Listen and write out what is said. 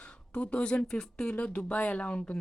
2050లో Dubai ఎలా ఉంటుంది?